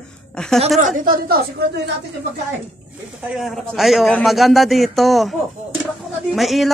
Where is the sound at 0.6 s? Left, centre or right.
Right.